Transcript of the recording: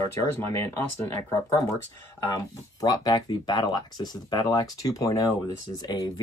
RTRs, my man Austin at Crop Crimeworks brought back the Battlax. This is the Battlax 2.0. This is a